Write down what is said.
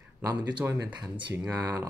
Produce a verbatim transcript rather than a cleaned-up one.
然后我们就坐在那边弹琴啊，然后。